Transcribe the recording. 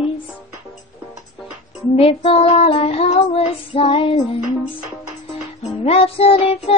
Before all I heard was silence. A rhapsody for